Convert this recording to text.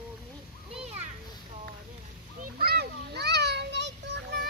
พี่ป้าในตัว